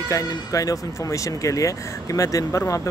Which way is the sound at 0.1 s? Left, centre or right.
Left.